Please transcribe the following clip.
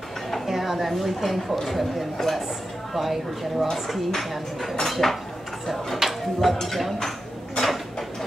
And I'm really thankful to have been blessed by her generosity and her friendship. So we love you, Joan.